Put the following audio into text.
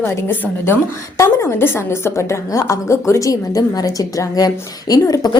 வாதிங்க சொன்னதும் தமன்னா வந்து சந்தோஷப்படுறாங்க. அவங்க குருஜியை வந்து மறைச்சிடுறாங்க. இன்னொரு பக்கம்.